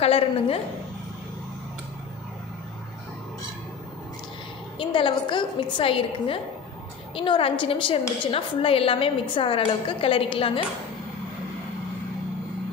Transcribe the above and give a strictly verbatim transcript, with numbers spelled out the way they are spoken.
கலரணுங்க. இந்த அளவுக்கு மிக்ஸ் ஆகிருக்குங்க. இன்னொரு அஞ்சு நிமிஷம் இருந்துச்சுன்னா ஃபுல்லாக எல்லாமே மிக்ஸ் ஆகிற அளவுக்கு கிளறிக்கலாங்க.